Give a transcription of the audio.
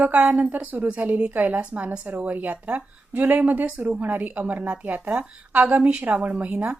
काळानंतर सुरू झालेली कैलास मानसरोवर यात्रा, जुलैमध्ये सुरू होणारी अमरनाथ यात्रा, आगामी श्रावण महिना.